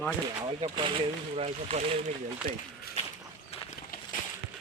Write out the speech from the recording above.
రావాల్సిన పని లేదు, చూడాల్సిన పని లేదు, మీకు వెళ్తాయి.